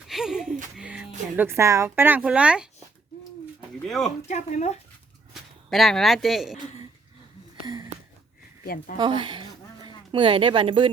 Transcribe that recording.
ลูกสาวไปนั่งพุ่นร้อย บิว จับให้มา ไปนั่งแล้วนะเจ๊ เปลี่ยนตา โอ้ย เมื่อยได้บัดนี้บื้น